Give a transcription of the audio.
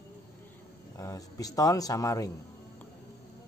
Piston sama ring.